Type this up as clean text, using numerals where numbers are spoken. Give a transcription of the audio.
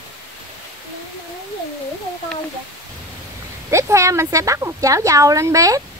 Tiếp theo mình sẽ bắt một chảo dầu lên bếp.